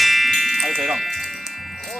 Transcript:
ไปใส่ลอง